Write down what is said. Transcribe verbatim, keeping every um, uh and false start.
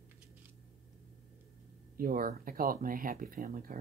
Your, I call it my happy family card.